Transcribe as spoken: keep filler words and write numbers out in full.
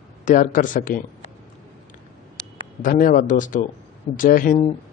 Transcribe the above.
तैयार कर सकें। धन्यवाद दोस्तों। जय हिंद।